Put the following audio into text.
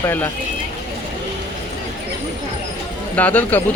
रुपयाला. दादर कबूतर.